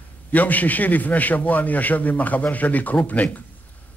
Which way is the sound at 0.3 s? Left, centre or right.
Left.